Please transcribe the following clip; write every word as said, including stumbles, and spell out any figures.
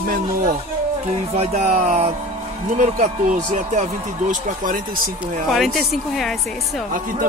Menor, que vai dar número quatorze até a vinte e dois para quarenta e cinco reais. quarenta e cinco reais esse, ó. Aqui também.